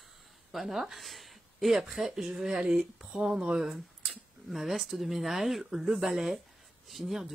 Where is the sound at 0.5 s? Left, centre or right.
Centre.